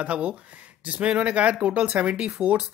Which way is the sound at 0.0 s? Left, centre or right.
Right.